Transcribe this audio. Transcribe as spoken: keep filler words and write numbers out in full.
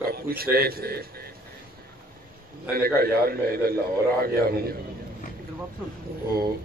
का पूछ रहे थे। मैंने कहा, यार, मैं इधर लाहौर आ गया हूँ तो।